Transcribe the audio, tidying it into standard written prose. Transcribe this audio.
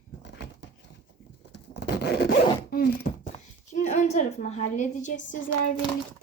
Şimdi ön tarafını halledeceğiz sizler birlikte.